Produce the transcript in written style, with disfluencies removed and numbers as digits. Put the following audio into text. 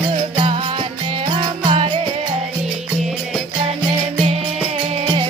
गान हमारे हरि कीर्तन में।